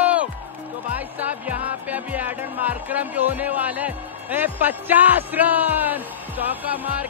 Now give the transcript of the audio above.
तो भाई साहब यहाँ पे अभी एडन मार्करम के होने वाले हैं 50 रन, चौका मार।